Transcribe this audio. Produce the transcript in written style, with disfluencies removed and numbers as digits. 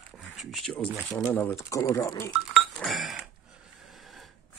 Oczywiście oznaczone nawet kolorami.